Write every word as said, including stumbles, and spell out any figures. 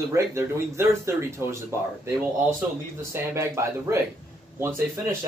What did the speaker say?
The rig, they're doing their thirty toes to the bar. They will also leave the sandbag by the rig. Once they finish